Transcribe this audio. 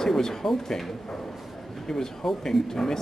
He was hoping to miss.